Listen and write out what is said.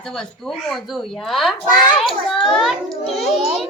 वस्तू मोजूया. 1, 2, 3.